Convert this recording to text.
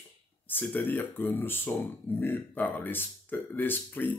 C'est-à-dire que nous sommes mus par l'esprit.